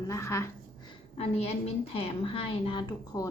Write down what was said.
นะคะ อันนี้แอดมินแถมให้นะคะทุกคน